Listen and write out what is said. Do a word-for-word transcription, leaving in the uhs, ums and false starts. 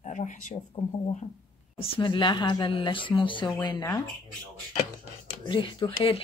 راح أشوفكم هو. بسم الله. هذا اللي اسمه سويناه، ريحته حيل.